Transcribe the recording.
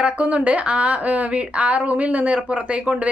ഇറക്കുന്നുണ്ട്. ആ റൂമിൽ നിന്ന് പുറത്തേക്ക്.